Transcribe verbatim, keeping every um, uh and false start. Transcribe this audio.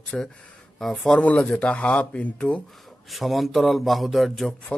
হচ্ছে ফর্মুলা যেটা half into সমান্তরাল বাহুদ্বয়ের যোগফল।